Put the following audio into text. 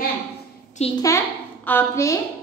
हैं, ठीक है। आपने।